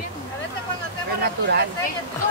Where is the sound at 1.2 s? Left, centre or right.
Right.